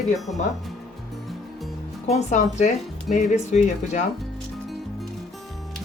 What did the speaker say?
Yapımı konsantre meyve suyu yapacağım.